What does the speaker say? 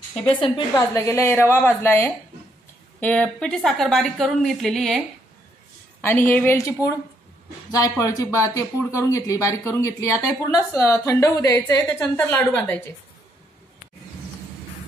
हे बेसन पीठ भाजलं गेलं आहे, रवा भाजला आहे, हे पिठी साखर बारीक करून घेतलेली आहे आणि हे वेलची पूड, जायफळची ते पूड करून घेतली, बारीक करून घेतली. आता हे पूर्ण थंड होऊ द्यायचं आहे, त्याच्यानंतर लाडू बांधायचे.